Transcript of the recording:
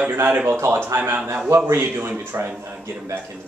You're not able to call a timeout in that. What were you doing to try and get him back into